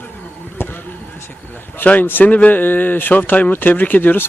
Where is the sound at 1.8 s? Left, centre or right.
Left.